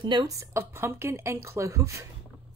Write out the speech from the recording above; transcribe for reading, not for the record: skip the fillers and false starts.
Notes of pumpkin and clove.